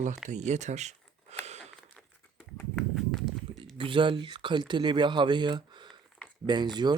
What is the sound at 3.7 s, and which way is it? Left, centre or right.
Speech, right.